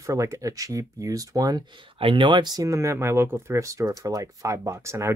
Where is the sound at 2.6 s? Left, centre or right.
Right.